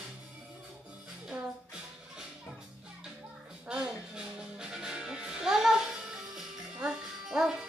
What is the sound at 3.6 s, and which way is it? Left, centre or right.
Music, centre.